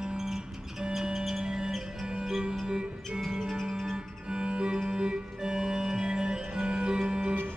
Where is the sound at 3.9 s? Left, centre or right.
Centre.